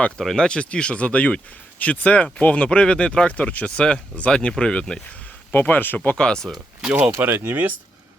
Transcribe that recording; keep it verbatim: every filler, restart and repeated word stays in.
Трактори найчастіше задають, чи це повнопривідний трактор, чи це задньопривідний. По-перше, показую його передній міст.